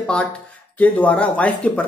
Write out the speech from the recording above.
Part के द्वारा wife के।